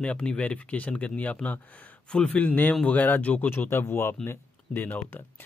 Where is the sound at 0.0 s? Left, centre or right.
Centre.